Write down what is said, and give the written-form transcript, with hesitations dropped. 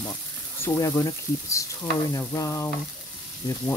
So we are going to keep stirring around. We want